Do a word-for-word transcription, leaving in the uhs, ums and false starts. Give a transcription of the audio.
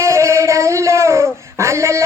నేరేడల్లో అల్లల్ల.